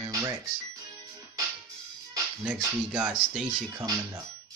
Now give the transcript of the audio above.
Rex. Next we got Stacia coming up.